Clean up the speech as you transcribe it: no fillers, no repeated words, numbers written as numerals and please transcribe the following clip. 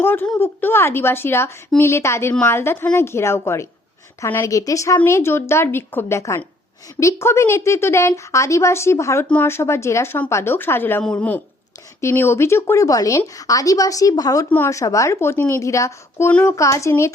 সংগঠনভুক্ত আদিবাসীরা মিলে তাদের মালদা থানা ঘেরাও করে। থানার গেটের সামনে জোরদার বিক্ষোভ দেখান। বিক্ষোভে নেতৃত্ব দেন আদিবাসী ভারত মহাসভার জেলা সম্পাদক সাজলা মুর্মু। তিনি অভিযোগ করে বলেন, আদিবাসী ভারত মহাসভার প্রতিনিধিরা কোনো কাজ নিয়ে।